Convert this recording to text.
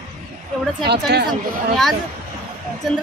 एवढंच या ठिकाणी सांगतो. आणि आज चंद्र.